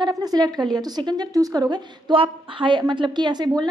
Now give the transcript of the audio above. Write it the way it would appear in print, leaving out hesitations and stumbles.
अगर आपने सिलेक्ट कर लिया तो सेकंड जब चूज़ करोगे तो आप हाई मतलब कि ऐसे बोलना।